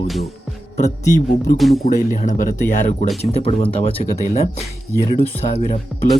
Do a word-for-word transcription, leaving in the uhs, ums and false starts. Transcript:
ಪ್ರತಿ ಒಬ್ರಿಗೂ ಕೂಡ ಇಲ್ಲಿ ಹಣ ಬರುತ್ತೆ, ಯಾರು ಕೂಡ ಚಿಂತೆ ಪಡುವಂಥ ಅವಶ್ಯಕತೆ ಇಲ್ಲ. ಎರಡು ಸಾವಿರ ಪ್ಲಸ್.